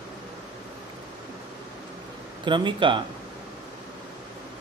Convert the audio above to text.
Cremica.